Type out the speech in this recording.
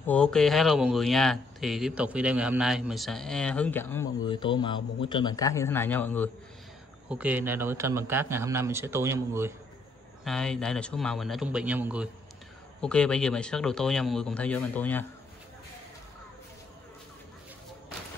Ok, hello mọi người nha. Thì tiếp tục video ngày hôm nay mình sẽ hướng dẫn mọi người tô màu một cái tranh bằng cát như thế này nha mọi người. Ok, đây là cái tranh bằng cát ngày hôm nay mình sẽ tô nha mọi người. Đây là số màu mình đã chuẩn bị nha mọi người. Ok, bây giờ mình sẽ bắt đầu tô nha mọi người, cùng theo dõi mình tô nha.